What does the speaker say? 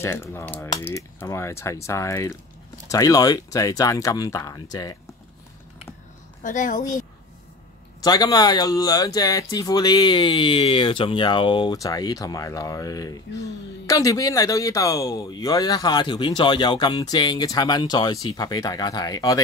隻女，咁我係齊晒仔女，就係爭金蛋啫。我哋好嘢。就係咁啦，有兩隻致富鳥，仲有仔同埋女。今條片嚟到呢度，如果下條片再有咁正嘅產品，再次拍俾大家睇，我哋。